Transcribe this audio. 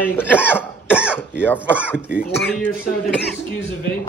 Like 40 or so different SKUs of ink.